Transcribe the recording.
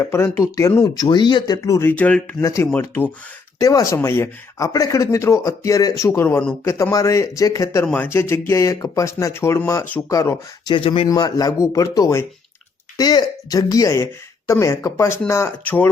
પરંતુ તેનું જોઈએ તેટલું રિઝલ્ટ નથી મળતું. તેવા સમયે આપણે ખેડૂત મિત્રો અત્યારે શું કરવાનું કે તમારે જે ખેતરમાં જે જગ્યાએ કપાસના છોડમાં સુકારો જે જમીનમાં લાગુ પડતો હોય તે જગ્યાએ તમે કપાસના છોડ.